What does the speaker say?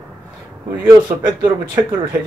이어서 backdrop 체크를 해.